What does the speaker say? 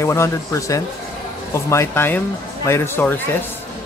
100% of my time, my resources.